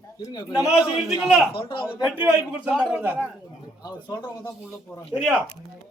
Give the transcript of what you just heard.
இந்த மாசம் இறுதிக்குள்ள வெற்றி வாய்ப்பு கொடுத்தா அவர் சொல்றவங்க தான் உள்ள போறாங்க. சரியா?